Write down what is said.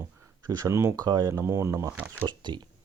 శ్రీ షణ్ముఖాయ నమో నమః. స్వస్తి.